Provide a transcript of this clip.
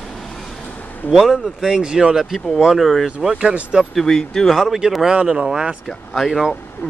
One of the things, you know, that people wonder is what kind of stuff do we do? How do we get around in Alaska? You know,